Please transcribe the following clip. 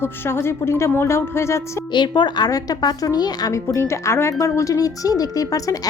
খুব সহজে পুডিংটা মোল্ড আউট হয়ে যাচ্ছে। এরপর আরও একটা পাত্র নিয়ে আমি পুডিংটা আরও একবার উল্টে নিচ্ছি। দেখতেই পাচ্ছেন।